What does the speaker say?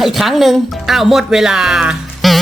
อีกครั้งหนึ่งอ้าวหมดเวลา